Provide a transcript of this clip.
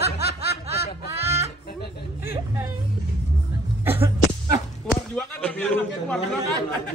Keluar juga kan, tapi anaknya keluar juga kan.